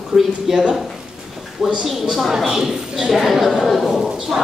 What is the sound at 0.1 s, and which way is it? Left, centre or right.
Speech, right.